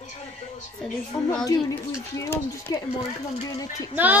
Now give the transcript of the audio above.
So this is I'm not doing it with you, I'm just getting mine because I'm doing a TikTok.